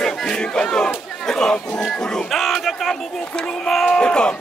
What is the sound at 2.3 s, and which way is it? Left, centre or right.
A man's voice, centre.